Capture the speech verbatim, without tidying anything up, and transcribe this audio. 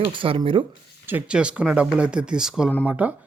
ఒకసారి మీరు చెక్ చేసుకునే డబ్బులు అయితే తీసుకోవాలన్నమాట.